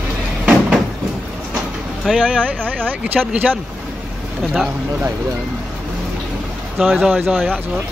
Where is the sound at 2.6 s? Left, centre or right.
Right.